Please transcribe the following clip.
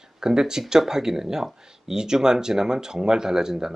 근데 직접 하기는요, 2주만 지나면 정말 달라진다는.